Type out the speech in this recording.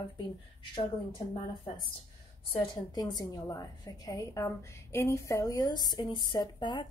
Been struggling to manifest certain things in your life, okay? Any failures, any setbacks.